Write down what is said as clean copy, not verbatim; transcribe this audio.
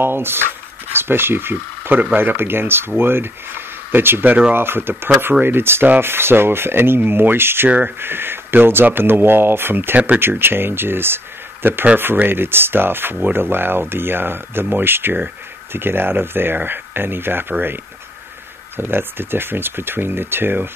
Walls, especially if you put it right up against wood, that you're better off with the perforated stuff. So if any moisture builds up in the wall from temperature changes, the perforated stuff would allow the moisture to get out of there and evaporate. So that's the difference between the two.